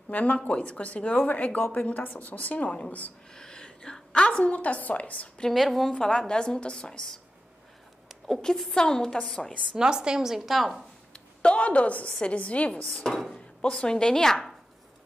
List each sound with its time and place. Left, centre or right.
0.1 s a woman's voice: left
3.3 s a woman's voice: centre; by 5.3 s left
5.5 s a woman's voice: centre
5.9 s a woman's voice: left
8.3 s a woman's voice: centre
9.8 s a woman's voice: centre
11.1 s a sound: left
12.1 s a woman's voice: left
13.0 s a woman's voice: centre
13.6 s a woman's voice: left